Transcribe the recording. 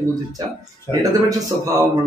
യോജിച്ച ഇടതുപക്ഷ സ്വഭാവമുള്ള.